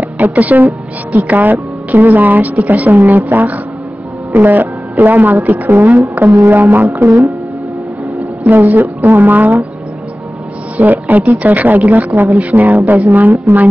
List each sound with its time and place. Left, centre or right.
0.2 s a woman's voice: right
5.9 s music: right
6.5 s a woman's voice: right
8.5 s a woman's voice: right
10.8 s a woman's voice: right